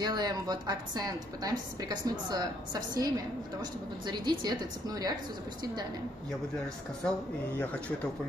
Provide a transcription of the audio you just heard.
Делаем вот акцент, пытаемся соприкоснуться со всеми для того, чтобы вот зарядить и эту цепную реакцию запустить далее. Я бы даже сказал, и я хочу это упомянуть.